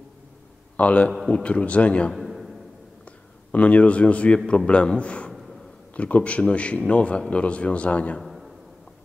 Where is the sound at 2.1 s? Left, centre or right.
Centre.